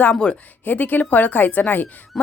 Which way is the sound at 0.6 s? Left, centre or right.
Left.